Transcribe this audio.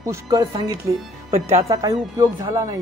पुष्कळ सांगितले, पण त्याचा काही उपयोग झाला नाही.